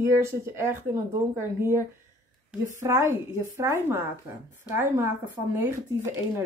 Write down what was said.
Hier zit je echt in het donker en hier je vrijmaken. Vrijmaken van negatieve energie.